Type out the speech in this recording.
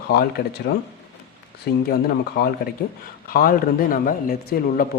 Hall கிடச்சிரும். So இங்கே வந்து நமக்கு ஹால் கிடைக்கும். ஹால் இருந்து நம்ம லெஃப்ட் சைடு உள்ளே.